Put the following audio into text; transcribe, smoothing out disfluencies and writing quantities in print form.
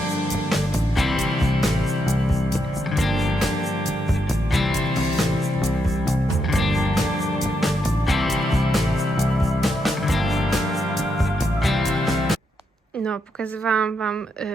No, pokazywałam Wam